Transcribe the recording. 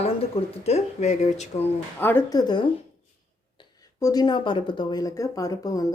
கலந்து கொடுத்துட்டு வேக வச்சுக்கோங்க. அடுத்தது புதினா பருப்பு துவையலுக்கு பருப்பு வந்து